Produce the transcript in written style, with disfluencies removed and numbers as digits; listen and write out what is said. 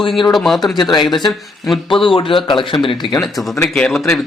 ബുക്കിങ്ങിലൂടെ മാത്രം ചിത്രം ഏകദേശം 30 കോടി രൂപ കളക്ഷൻ പിന്നിട്ടിരിക്കുകയാണ്. ചിത്രത്തിന് കേരളത്തിലെ